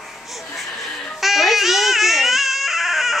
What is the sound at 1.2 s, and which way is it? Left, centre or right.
Babbling, centre.